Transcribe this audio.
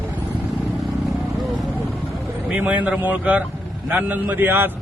मी महेंद्र मोळकर. नान्नजमध्ये आज.